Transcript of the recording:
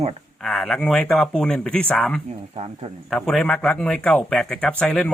วด หลักหน่วยแต่ว่าปูเน้นไปที่สาม นี่สามเท่านี้ ถ้าผู้ใดมักหลักหน่วย9 8ก็จับใส่เล่น